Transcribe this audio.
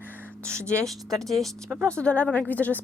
30, 40. Po prostu dolewam, jak widzę, że jest